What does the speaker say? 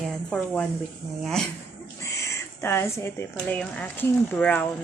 Yan, for one week na yan. Tapos, ito pala yung aking brown.